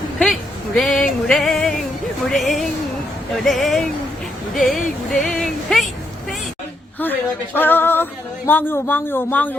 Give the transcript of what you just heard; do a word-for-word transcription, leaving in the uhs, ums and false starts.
เฮ้ยหมูเด้งหมูเด้งหมูเด้งหมูเด้งหมูเด้งหมูเด้งเฮ้ยเฮ้ย เฮ้ยโอ้ยโอ้ยโอ้ยมองอยู่มองอยู่มองอยู่。